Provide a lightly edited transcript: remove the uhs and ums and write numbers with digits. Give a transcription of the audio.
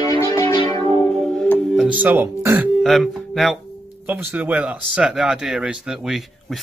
And so on. Now, obviously the way that's set, the idea is that we